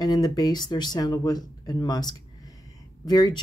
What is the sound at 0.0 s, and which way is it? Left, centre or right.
A woman's voice, centre.